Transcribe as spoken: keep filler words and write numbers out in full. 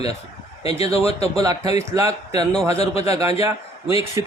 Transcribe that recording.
असून त्यांच्याजवळ तब्बल अठ्ठावीस लाख त्र्याण्णव हजार रुपयाचा गांजा व एक.